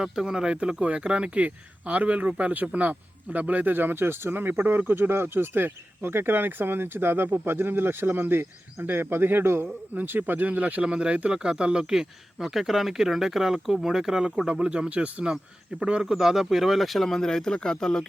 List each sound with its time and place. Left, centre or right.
0.0 s speech: centre; by 9.6 s right
9.9 s speech: right
10.8 s speech: right
16.1 s speech: centre